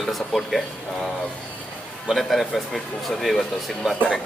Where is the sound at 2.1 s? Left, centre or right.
Centre.